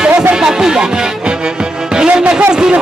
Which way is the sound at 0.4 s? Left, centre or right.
Right.